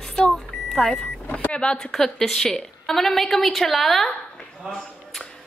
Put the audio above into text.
Still 5. We're about to cook this shit. I'm gonna make a michelada.